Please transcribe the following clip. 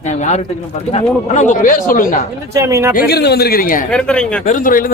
யாருட்டு பாத்தீங்கன்னா, அண்ணா, உங்க பேர் சொல்லுங்க. எங்க இருந்து வந்திருக்கிறீங்க? பெருந்துறையில.